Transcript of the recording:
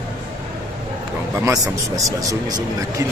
Donc bamasa mosusu basi bazongizongi na Kini.